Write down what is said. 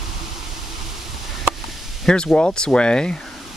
Here's Walt's Way.